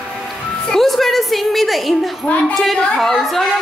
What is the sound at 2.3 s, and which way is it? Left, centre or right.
Speech, left.